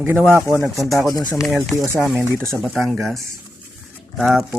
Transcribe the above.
Ang ginawa ko, nagpunta ako dun sa may LTO sa amin dito sa Batangas. Tapos,